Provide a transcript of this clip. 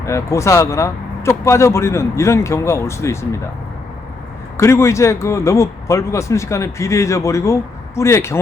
고사하거나 쪽 빠져버리는 이런 경우가 올 수도 있습니다. 그리고 이제 그 너무 벌브가 순식간에 비대해져 버리고 뿌리에